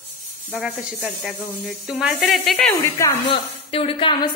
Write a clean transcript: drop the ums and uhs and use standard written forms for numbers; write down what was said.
बघा कशी करत्या गहू नीट. तुम्हाला तर येते का एवढी कामं? तेवढी कामं.